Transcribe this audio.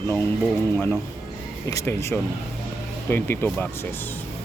Nung buong extension, 22 boxes.